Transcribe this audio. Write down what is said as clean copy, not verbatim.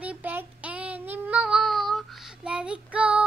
It back anymore. Let it go.